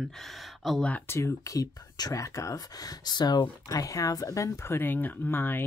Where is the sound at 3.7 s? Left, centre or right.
Left.